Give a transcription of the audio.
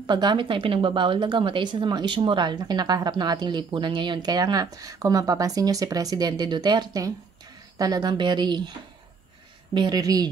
Paggamit ng ipinagbabawal na gamot ay isa sa mga isyu moral na kinakaharap ng ating lipunan ngayon. Kaya nga, kung mapapansin nyo si Presidente Duterte, talagang very, very